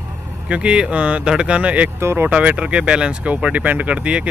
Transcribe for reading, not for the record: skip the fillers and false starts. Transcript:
क्योंकि धड़कन एक तो रोटावेटर के बैलेंस के ऊपर डिपेंड करती है।